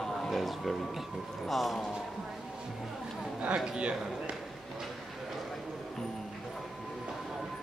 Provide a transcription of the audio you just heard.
That's very cute. Oh. Ah, 귀여워.